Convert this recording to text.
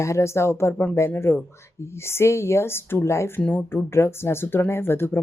જાહેર રસ્તાઓ પર પણ બેનરો "Say yes to life, no to ડ્રગ્સના સૂત્રને વધુ.